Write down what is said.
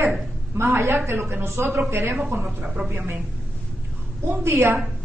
Más allá que lo que nosotros queremos con nuestra propia mente. Un día,